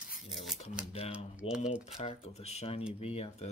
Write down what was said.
Yeah, we're coming down. One more pack of the Shiny V after